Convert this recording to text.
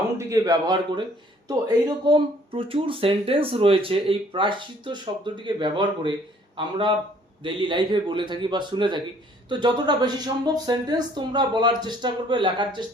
নাউনটিকে ব্যবহার করে। তো এইরকম প্রচুর সেন্টেন্স রয়েছে এই প্রায়শ্চিত্ত শব্দটিকে ব্যবহার করে আমরা ডেইলি লাইফে বলে থাকি বা শুনে থাকি। তো যতটা বেশি সম্ভব সেন্টেন্স তোমরা বলার চেষ্টা করবে, লেখার চেষ্টা।